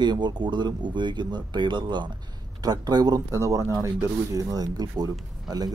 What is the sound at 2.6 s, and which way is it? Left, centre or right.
Speech, right.